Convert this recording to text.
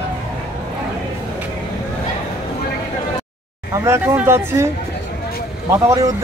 আমরা এখন যাচ্ছি মাতাবাড়ির।